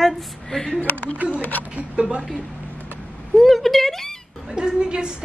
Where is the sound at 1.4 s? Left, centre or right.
Left.